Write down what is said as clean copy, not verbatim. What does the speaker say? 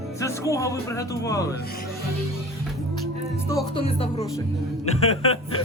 Це з кого ви приготували? З того, хто не здав гроші.